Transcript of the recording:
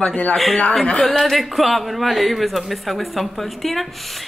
Della collana. Incollate qua, meno male io mi sono messa questa un po' altina.